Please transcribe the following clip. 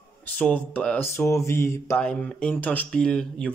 So wie beim Interspiel.